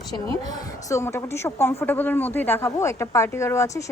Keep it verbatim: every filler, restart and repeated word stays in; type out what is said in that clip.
নিয়ে। সো মোটামুটি সব কমফোর্টেবলের মধ্যেই দেখাবো। একটা পার্টি ওয়ারও আছে।